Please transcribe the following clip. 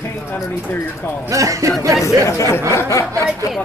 Paint underneath there you're calling. 213.